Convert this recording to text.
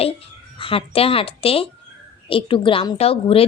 হাঁটতে হাঁটতে একটু গ্রামটাও ঘুরে।